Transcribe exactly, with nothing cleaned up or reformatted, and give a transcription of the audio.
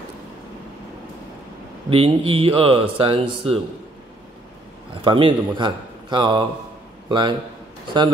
零一二三四五，反面怎么看？看哦，来三。